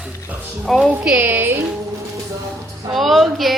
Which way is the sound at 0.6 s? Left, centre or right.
Centre.